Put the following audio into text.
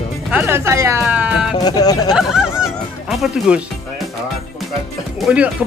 Halo sayang. Apa tuh, Gus? Saya bawa alpukat. Oh, ini.